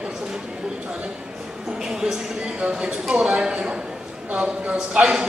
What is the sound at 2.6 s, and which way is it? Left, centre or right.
A man's voice, centre.